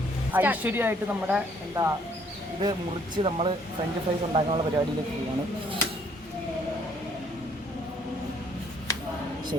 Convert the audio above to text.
ഐശ്വര്യമായിട്ട് നമ്മുടെ എന്താ ഇത് മുറിച്ച് നമ്മൾ ഫ്രഞ്ച് ഫ്രൈസ് ഉണ്ടാക്കാനുള്ള പരിപാടിയിലേക്ക് പോവാണ്.